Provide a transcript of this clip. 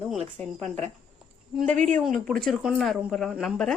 உங்களுக்கு சென்ட் பண்ணுறேன். இந்த வீடியோ உங்களுக்கு பிடிச்சிருக்கும்னு நான் ரொம்ப நம்புகிறேன்.